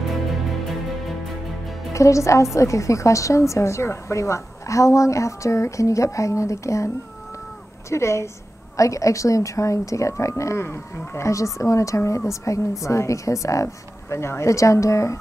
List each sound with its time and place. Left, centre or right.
0.1 s music: centre
1.9 s a woman's voice: left
7.9 s a woman's voice: left